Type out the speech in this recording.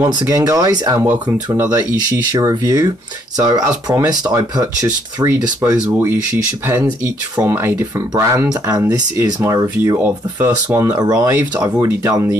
Once again guys, and welcome to another eShisha review. So as promised, I purchased three disposable eShisha pens, each from a different brand, and this is my review of the first one that arrived. I've already done the